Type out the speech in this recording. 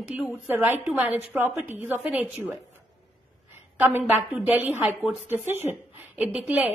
Includes the right to manage properties of an HUF. Coming back to Delhi High Court's decision, it declared